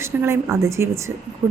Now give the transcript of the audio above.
പ്രശ്നങ്ങളെയും അതിജീവിച്ച്.